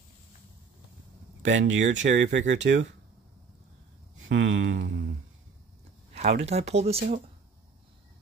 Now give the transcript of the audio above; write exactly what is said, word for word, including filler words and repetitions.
Bend your cherry picker too? Hmm. How did I pull this out?